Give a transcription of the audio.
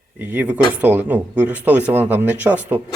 Її використовували. Ну, використовується вона там не часто.